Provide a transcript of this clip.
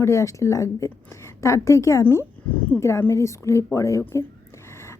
আসলে লাগবে, তার থেকে আমি গ্রামের স্কুলেই পড়াই ওকে।